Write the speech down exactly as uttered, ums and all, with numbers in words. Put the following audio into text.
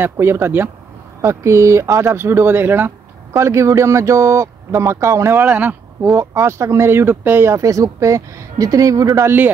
आपको ये बता दिया। बाकी आज आप इस वीडियो को देख लेना, कल की वीडियो में जो धमाका होने वाला है ना, वो आज तक मेरे यूट्यूब पे या फेसबुक पे जितनी वीडियो डाली है।